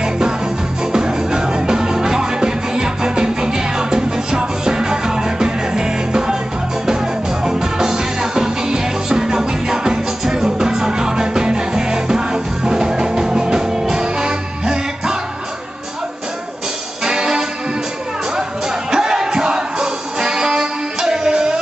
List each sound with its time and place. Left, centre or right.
0.9 s music: centre
7.4 s music: centre
17.0 s music: centre
18.9 s music: centre